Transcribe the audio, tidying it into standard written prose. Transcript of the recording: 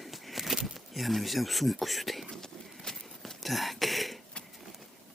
Я не взяв сумку сюди. Так.